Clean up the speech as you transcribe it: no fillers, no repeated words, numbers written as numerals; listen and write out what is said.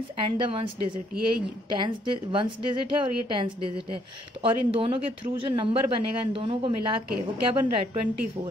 And the ones digit, ये tens ones digit है और ये टेंस डिजिट है, तो और इन दोनों के थ्रू जो नंबर बनेगा इन दोनों को मिला के वो क्या बन रहा है, 24।